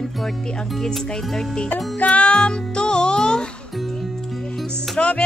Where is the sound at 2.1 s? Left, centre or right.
Left.